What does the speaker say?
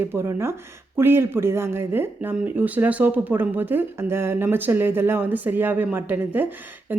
போகிறோன்னா குளியல் பொடி தாங்க இது. நம் யூஸ்வலாக சோப்பு போடும்போது அந்த நமைச்சல் இதெல்லாம் வந்து சரியாகவே மாட்டேனுது.